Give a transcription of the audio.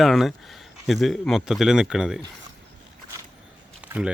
ആണ് ഇത് മൊത്തത്തിൽ നിൽക്കുന്നത് അല്ലേ.